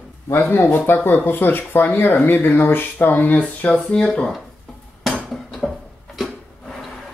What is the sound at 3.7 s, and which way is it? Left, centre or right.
Speech, centre.